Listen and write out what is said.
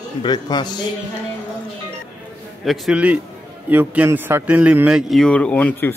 Breakfast. Actually, you can certainly make your own future.